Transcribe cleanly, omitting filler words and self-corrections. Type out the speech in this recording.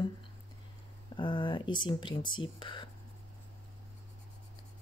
Ist im Prinzip.